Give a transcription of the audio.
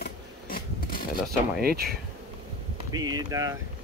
Le lăsăm aici. Bine, da.